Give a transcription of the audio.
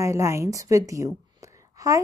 My lines with you. Hi.